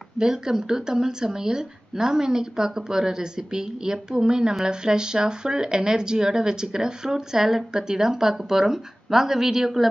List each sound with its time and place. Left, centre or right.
0.2 s speech: centre